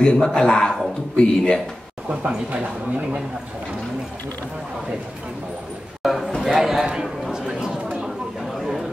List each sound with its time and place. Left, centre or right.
0.0 s speech: centre
6.0 s a man's voice: centre
7.2 s chatter: centre